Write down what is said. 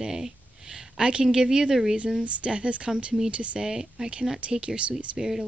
Day. I can give you the reasons Death has come to me to say; I cannot take your sweet spirit away.